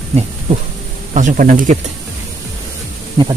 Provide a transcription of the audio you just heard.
Nih, langsung pada gigit. Ini pada.